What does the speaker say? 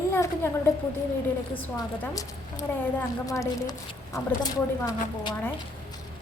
എല്ലാവർക്കും ഞങ്ങളുടെ പുതിയ വീഡിയോയിലേക്ക് സ്വാഗതം. അങ്ങനെ ഏത് അങ്കൻവാടിയിൽ അമൃതം പൊടി വാങ്ങാൻ പോവാണേ.